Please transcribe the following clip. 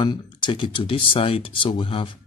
Take it to this side, so we have